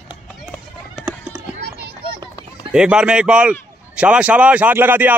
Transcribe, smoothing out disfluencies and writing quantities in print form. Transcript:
एक बार में एक बॉल, शाबाश शाबाश, आग लगा दिया।